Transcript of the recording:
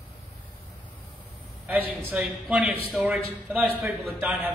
As you can see, plenty of storage. For those people that don't have